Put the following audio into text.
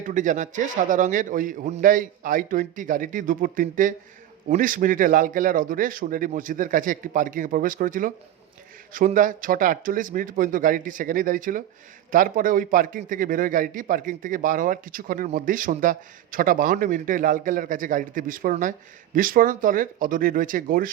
Today জানাচ্ছে, সাদা রঙের ওই হুন্ডাই i20 গাড়িটি দুপুর 3টে 19 মিনিটে লালকেল্লার অদূরে সুনেরি মসজিদের কাছে একটি পার্কিংয়ে প্রবেশ করেছিল। সন্ধ্যা 6টা 48 মিনিট পর্যন্ত গাড়িটি সেখানেই দাঁড়িয়ে ছিল। তারপরে ওই পার্কিং থেকে বেরোয় গাড়িটি। পার্কিং থেকে বার হওয়ার কিছুক্ষণের মধ্যেই সন্ধ্যা 6টা 52 মিনিটে লালকেল্লার কাছে গাড়িটিতে বিস্ফোরণ হয়। বিস্ফোরণ তলের অদূরে রয়েছে গৌরী।